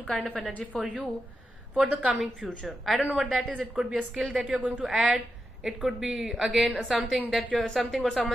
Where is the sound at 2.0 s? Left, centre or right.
Right.